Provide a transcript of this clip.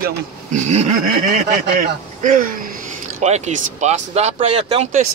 Olha que espaço, dá pra ir até um terceiro.